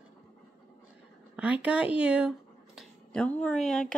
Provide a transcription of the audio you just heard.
I got you. Don't worry, I got.